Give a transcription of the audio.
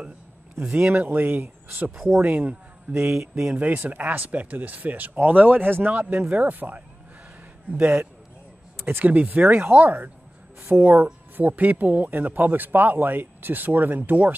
Vehemently supporting the invasive aspect of this fish, although it has not been verified, that it's going to be very hard for people in the public spotlight to sort of endorse.